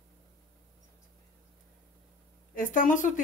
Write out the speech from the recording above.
Estamos